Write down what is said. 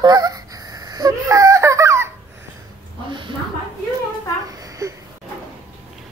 Nó chiếu.